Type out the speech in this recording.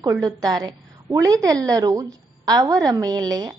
ಕೊಳ್ಳುತ್ತಾರೆ. ಉಳಿದೆಲ್ಲರೂ ಅವರ ಮೇಲೆ.